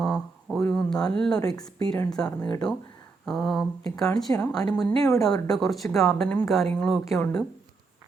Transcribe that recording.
ഒരു നല്ലൊരു എക്സ്പീരിയൻസ് ആയിരുന്നു കേട്ടോ. ഞാൻ കാണിച്ചു തരാം. അതിന് മുന്നേ ഇവിടെ അവരുടെ കുറച്ച് ഗാർഡനും കാര്യങ്ങളും ഒക്കെ ഉണ്ട്.